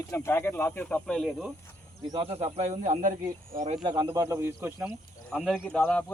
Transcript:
Packet last year supply లేదు, ఈ సంవత్సరం సప్లై ఉంది. అందరికీ రైతులకు అందుబాటులోకి తీసుకొచ్చినాము. అందరికీ దాదాపు.